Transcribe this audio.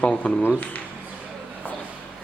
Balkonumuz.